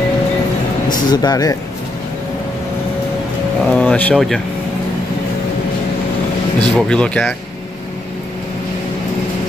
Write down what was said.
This is about it. I showed you. This is what we look at.